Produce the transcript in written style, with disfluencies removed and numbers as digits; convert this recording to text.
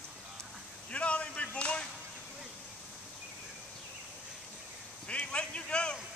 Get on him, big boy. He ain't letting you go.